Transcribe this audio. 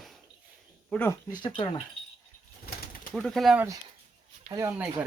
Putu disturb করো না, পুটু খেলে আমার খালি অন্যায় করে।